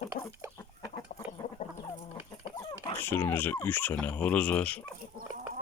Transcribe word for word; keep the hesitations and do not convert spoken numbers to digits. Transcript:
Sürümüzde üç tane horoz var.